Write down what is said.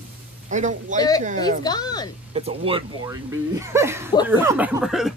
I don't like him. He's gone. It's a wood boring bee. Do you remember?